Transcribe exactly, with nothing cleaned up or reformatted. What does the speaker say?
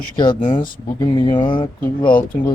Hoş geldiniz. Bugün Milyoner Kulübü ve Altın Gol.